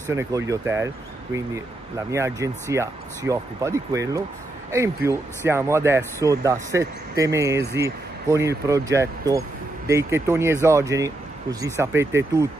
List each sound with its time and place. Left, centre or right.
0.1 s speech: centre